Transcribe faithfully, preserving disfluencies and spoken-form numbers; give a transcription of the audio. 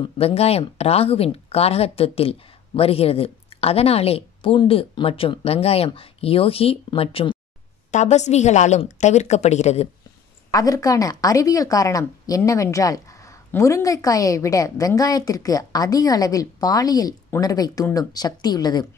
வெங்காயம் ராகுவின் காரகத்துவத்தில் வருகிறது. அதனாலே பூண்டு மற்றும் வெங்காயம் யோகி மற்றும் தபஸ்விகளாலும் தவிர்க்கப்படுகிறது. அதற்கான அறிவியல் காரணம் என்னவென்றால், முருங்கைக்காயை விட வெங்காயத்திற்கு அதிக அளவில் பாலியல் உணர்வை தூண்டும் சக்தியுள்ளது.